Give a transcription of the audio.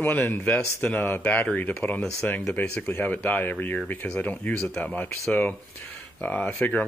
I want to invest in a battery to put on this thing to basically have it die every year because I don't use it that much. So I figure I'm